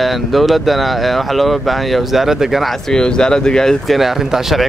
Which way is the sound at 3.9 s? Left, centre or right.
Centre.